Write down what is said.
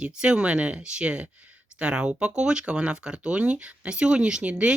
Це в мене ще стара упаковочка, вона в картоні. На сьогоднішній день.